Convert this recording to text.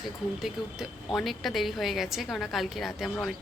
ঘুম থেকে উঠতে অনেকটা দেরি হয়ে গেছে, কারণ কালকে রাতে আমরা অনেক।